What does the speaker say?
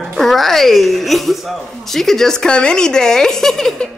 Right. She could just come any day.